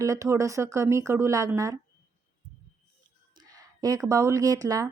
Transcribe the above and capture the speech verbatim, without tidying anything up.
थोडंसं कमी कडू लागणार. एक बाऊल घेतला.